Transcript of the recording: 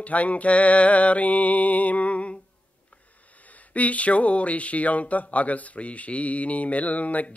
Taincéirí. Bhí siúraí síolta agus rísíní mil na.